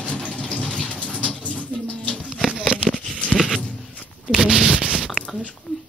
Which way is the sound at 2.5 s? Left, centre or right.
Right.